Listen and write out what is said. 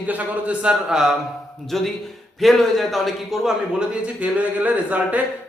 জিজ্ঞাসা করো যে স্যার যদি ফেল হয়ে যায় তাহলে কি করবো, আমি বলে দিয়েছি ফেল হয়ে গেলে রেজাল্টে